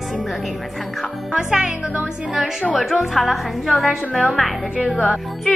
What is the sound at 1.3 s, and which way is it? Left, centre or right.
Speech, centre.